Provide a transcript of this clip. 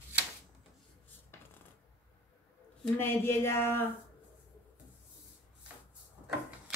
Nedjelja.